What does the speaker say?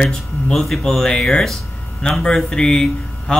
Multiple layers. Number three, how